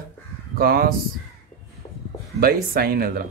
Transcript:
Cos by sign எழுதலாம்.